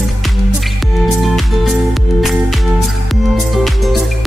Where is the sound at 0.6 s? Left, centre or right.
Centre.